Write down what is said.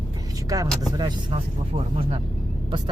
Чекаємо на дозволяючий сигнал світлофору. Можна.